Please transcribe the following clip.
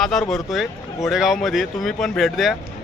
बाजार भरतोय घोडेगावमध्ये, तुम्ही पण भेट द्या.